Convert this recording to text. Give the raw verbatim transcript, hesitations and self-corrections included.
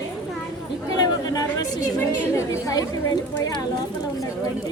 ఇక్కడ ఒక nervous system ఉంటుంది. ఇది పైకి వెళ్ళిపోయి ఆ లోపల ఉన్నటువంటి.